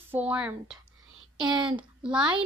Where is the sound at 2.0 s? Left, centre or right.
Centre.